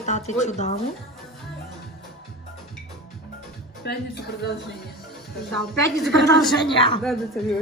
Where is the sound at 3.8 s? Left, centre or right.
Left.